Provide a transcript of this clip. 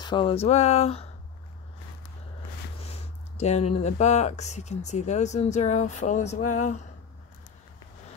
Full as well. Down into the box, you can see those ones are all full as well.